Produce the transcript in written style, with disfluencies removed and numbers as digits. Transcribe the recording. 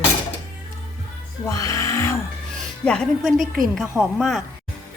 ว้าว อยากให้เพื่อนๆได้กลิ่นค่ะหอมมาก